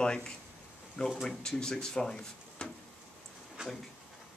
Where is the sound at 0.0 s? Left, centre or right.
Centre.